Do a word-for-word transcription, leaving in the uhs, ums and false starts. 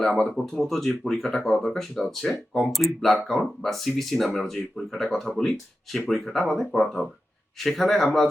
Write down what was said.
আমাদের প্রথমত যে পরীক্ষাটা করা দরকার সেটা হচ্ছে complete blood count বা সিবিসি নামের যে পরীক্ষাটা কথা বলি, সেই পরীক্ষাটা আমাদের করাতে হবে। সেখানে আমরা।